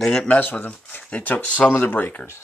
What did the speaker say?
They didn't mess with them. They took some of the breakers.